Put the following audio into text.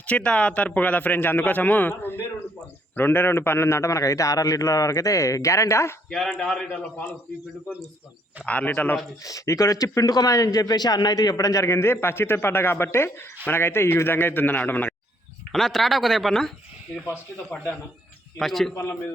చీత తరపు కదా ఫ్రెండ్స్, అందుకోసము. రెండే రెండు పళ్ళు. రెండే రెండు పనులు ఉందంట. మనకైతే 6 6 లీటర్ల వరకు అయితే గ్యారంటీ. గ్యారంటీ, 6 లీటర్ల పాలు పిండుకొని చూసుకోండి. 6 లీటర్లు ఇక్కడ వచ్చి పిండుకోమని చెప్పేసి అన్న అయితే చెప్పడం జరిగింది. పచ్చిత పడ్డ కాబట్టి మనకైతే ఈ విధంగా అవుతుంది అన్నమాట మనకి. అన్న, త్రాటా ఒక చెప్పన్నా. ఇది ఫస్ట్ పడ్డాను. ఇది రెండు పళ్ళ మీద.